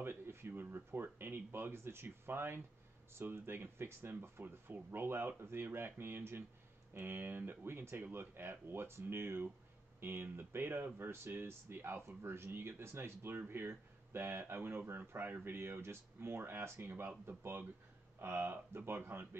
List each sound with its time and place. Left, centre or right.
0.0 s speech: right